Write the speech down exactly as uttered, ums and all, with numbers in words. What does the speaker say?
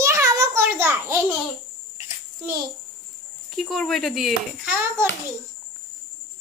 হাওয়া করগা এনে নে। কি করবো এটা দিয়ে? খাওয়া করবি।